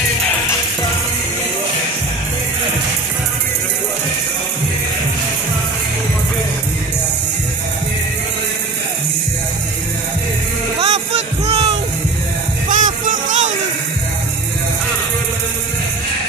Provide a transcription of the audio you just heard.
5 foot crew, 5 foot rollers.